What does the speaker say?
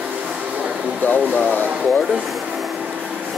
Pull down na corda.